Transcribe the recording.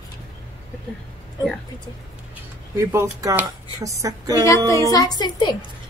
Right there. Oh, yeah. We both got Prosecco. We got the exact same thing.